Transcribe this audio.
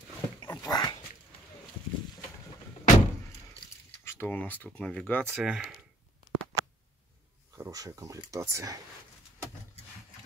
Опа. Что у нас тут? Навигация. Хорошая комплектация.